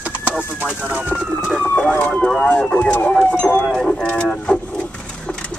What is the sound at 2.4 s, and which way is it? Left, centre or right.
Vehicle, centre.